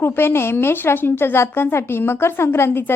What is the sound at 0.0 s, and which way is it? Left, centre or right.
A woman's voice, left.